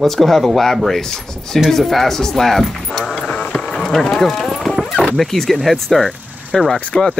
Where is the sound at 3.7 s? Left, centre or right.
Centre.